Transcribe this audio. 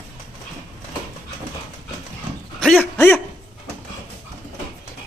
هيا هيا.